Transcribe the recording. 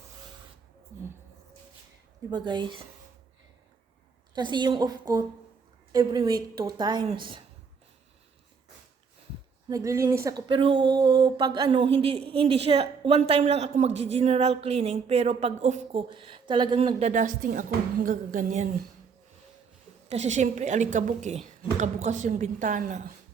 Diba, guys? Kasi yung off ko, every week, two times. Naglilinis ako. Pero pag ano, hindi siya, one time lang ako mag-general cleaning. Pero pag off ko, talagang nagda-dusting ako hanggang ganyan. Kasi siyempre, alikabok eh. Nakabukas yung bintana.